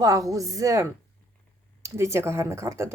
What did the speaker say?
Увагу з. Дивіться, яка гарна карта.